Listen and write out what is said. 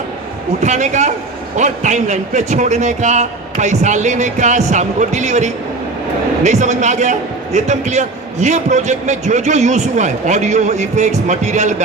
उठाने का और टाइमलाइन पे छोड़ने का, पैसा लेने का, शाम को डिलीवरी। नहीं समझ में आ गया? एकदम क्लियर। ये प्रोजेक्ट में जो जो यूज हुआ है, audio, effects, material.